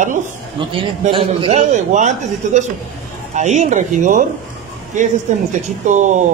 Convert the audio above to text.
No tiene. De lo necesario, de guantes y todo eso. Ahí el regidor, que es este muchachito.